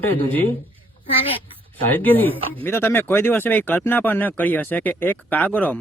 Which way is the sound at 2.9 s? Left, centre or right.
Left.